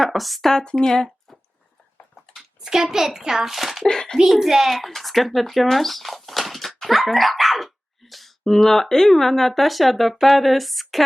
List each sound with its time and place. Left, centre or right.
0.0 s speech: centre
0.9 s a sound: centre
2.6 s a child's voice: centre
3.5 s speech: centre
3.9 s a child's voice: centre
4.3 s a child's voice: centre